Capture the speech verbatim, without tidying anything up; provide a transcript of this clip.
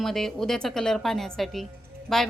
मध्ये उद्याचा कलर पाहण्यासाठी. बाय.